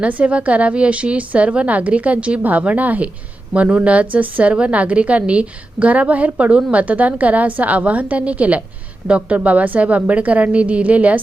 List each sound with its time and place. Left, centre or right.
0.0 s a woman's voice: right